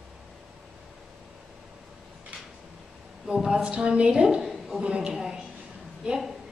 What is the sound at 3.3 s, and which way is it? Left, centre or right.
Speech, centre.